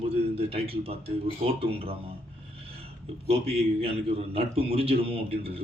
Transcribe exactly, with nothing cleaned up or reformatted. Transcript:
போது இந்த டைட்டில் பார்த்து ஒரு court room drama, Gopi எனக்கு ஒரு நட்பு முறிஞ்சிடுமோ அப்படின்ற.